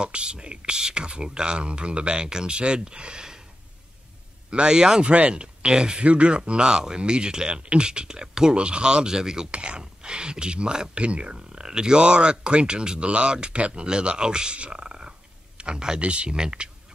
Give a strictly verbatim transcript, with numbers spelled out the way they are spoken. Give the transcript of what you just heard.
Snake scuffled down from the bank and said, "My young friend, if you do not now immediately and instantly pull as hard as ever you can, it is my opinion that your acquaintance with the large patent leather ulster," and by this he meant